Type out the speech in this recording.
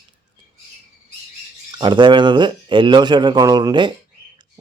അടുത്തായി വരുന്നത് yellow shade കോണൂറിന്റെ.